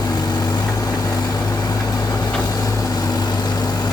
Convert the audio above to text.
(no speech)